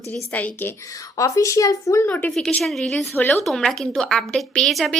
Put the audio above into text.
30 তারিখে। Official full notification release হলেও তোমরা কিন্তু আপডেট পেয়ে যাবে।